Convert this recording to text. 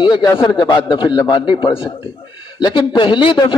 है कि असर के बाद नफिल नमाज नहीं पढ़ सकते, लेकिन पहली दफे।